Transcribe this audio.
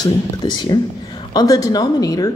Put this here. On the denominator,